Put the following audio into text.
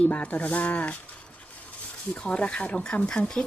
บาทต่อดอลลาร์ วิเคราะห์ราคาทองคำทางเทค